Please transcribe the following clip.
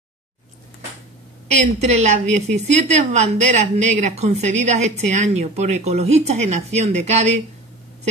Entre las 17 banderas negras concedidas este año por Ecologistas en Acción de Cádiz, se